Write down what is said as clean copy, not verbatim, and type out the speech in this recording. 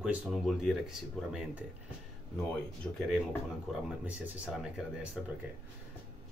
Questo non vuol dire che sicuramente noi giocheremo con ancora Messias e Saelemaekers a destra, perché